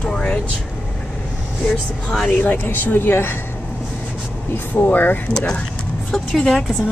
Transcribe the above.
Storage. Here's the potty like I showed you before. I'm gonna flip through that because I'm